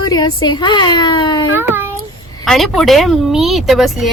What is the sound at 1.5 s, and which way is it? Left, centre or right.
Speech, centre.